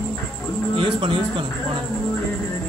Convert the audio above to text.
Use பண்ணு, use பண்ணு போன.